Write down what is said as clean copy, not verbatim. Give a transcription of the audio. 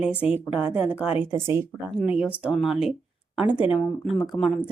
செய்யக்கூடாது, அந்த காரியத்தை செய்யக்கூடாதுன்னு யோசித்தோம்னாலே அனுதினமும் நமக்கு மனம்.